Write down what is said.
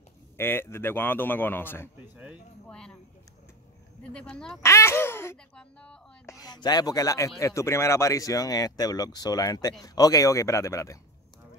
¿Desde cuándo tú me conoces? Bueno. ¿Desde cuándo nos ¿Desde cuándo? ¿O desde cuándo? ¿Sabes? Porque es tu primera aparición en este vlog. So la gente. Ok, espérate, espérate.